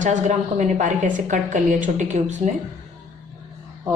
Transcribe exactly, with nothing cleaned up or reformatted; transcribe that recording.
पचास ग्राम को मैंने बारीक ऐसे कट कर लिया छोटे क्यूब्स में।